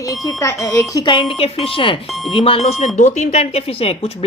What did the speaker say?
एक ही काइंड के फिश हैं, यदि मान लो उसमें 2-3 काइंड के फिश हैं, कुछ।